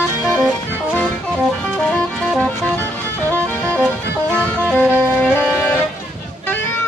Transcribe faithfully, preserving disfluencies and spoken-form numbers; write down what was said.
(no speech)